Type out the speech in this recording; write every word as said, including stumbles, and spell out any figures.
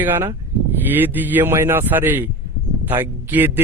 గాన ఏది ఏమైనా సరే తగ్గేది.